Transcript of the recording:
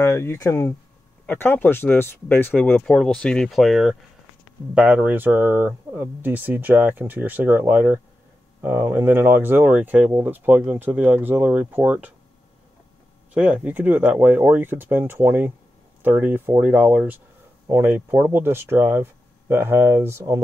You can accomplish this basically with a portable CD player, batteries or a DC jack into your cigarette lighter, and then an auxiliary cable that's plugged into the auxiliary port. So yeah, you could do it that way, or you could spend $20, $30, $40 on a portable disk drive that has on